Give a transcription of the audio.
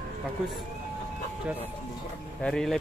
Bagus. Dari.